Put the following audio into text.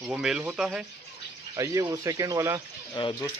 वो मेल होता है। आइए वो सेकंड वाला।